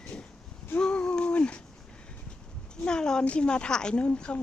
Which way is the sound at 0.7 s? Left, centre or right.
Centre.